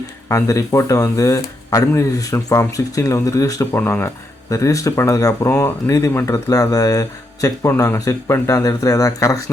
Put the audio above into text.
அந்த ரிப்போர்ட்டை வந்து அட்மினிஸ்ட்ரேஷன் ஃபார்ம் 16 வந்து ரிஜிஸ்டர் பண்ணுவாங்க. இந்த ரிஜிஸ்டர் பண்ணதுக்கப்புறம் நீதிமன்றத்தில் அதை செக் பண்ணுவாங்க. செக் பண்ணிட்டு அந்த இடத்துல ஏதாவது கரெக்ஷன்.